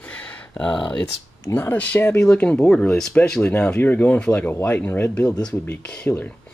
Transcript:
It's not a shabby looking board, really, especially now if you were going for like a white and red build, this would be killer.